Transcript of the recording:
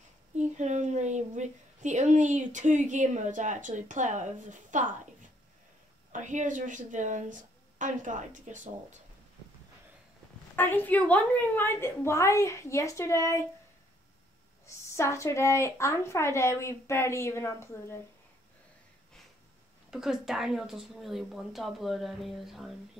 You can only the only two game modes I actually play out of the five are Heroes vs Villains and Galactic Assault. And if you're wondering why yesterday, Saturday and Friday we barely even uploaded, because Daniel doesn't really want to upload any of the time.